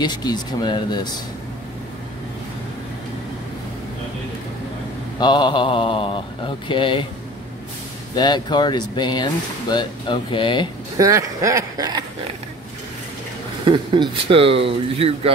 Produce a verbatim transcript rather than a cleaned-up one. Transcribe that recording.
Gishki's coming out of this. Oh, okay. That card is banned, but okay. So you got.